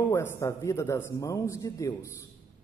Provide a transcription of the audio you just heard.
Esta vida das mãos de Deus.